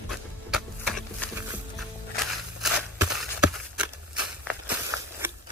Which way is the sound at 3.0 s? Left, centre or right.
Centre.